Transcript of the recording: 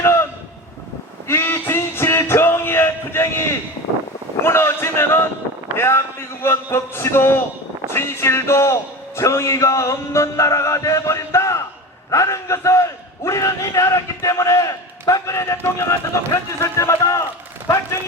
이 진실 정의의 투쟁이 무너지면은 대한민국은 법치도 진실도 정의가 없는 나라가 돼버린다 라는 것을 우리는 이미 알았기 때문에 박근혜 대통령한테도 편지 쓸 때마다 박정희.